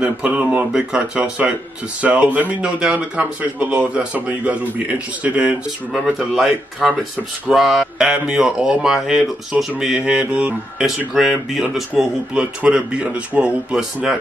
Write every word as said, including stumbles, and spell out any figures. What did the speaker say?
Then putting them on a Big Cartel site to sell. So let me know down in the comment section below if that's something you guys would be interested in. Just remember to like, comment, subscribe, add me on all my handle, social media handles: Instagram, B underscore Hoopla, Twitter, B underscore Hoopla, Snap.